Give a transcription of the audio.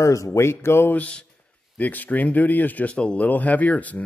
As far as weight goes, the Xtremeduty is just a little heavier. It's